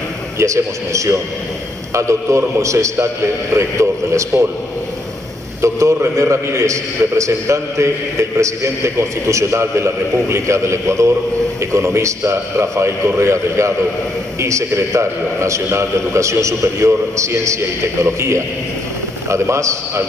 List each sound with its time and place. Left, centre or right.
0.4 s a man's voice: right
5.6 s a man's voice: right